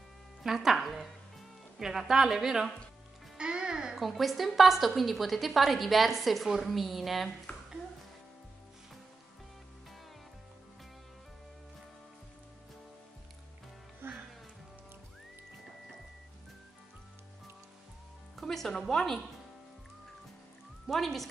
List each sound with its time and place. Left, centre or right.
0.4 s speech: centre
3.3 s music: centre
3.9 s a woman's voice: centre
7.5 s a sound: left
14.0 s music: right
18.4 s music: centre
20.8 s speech: centre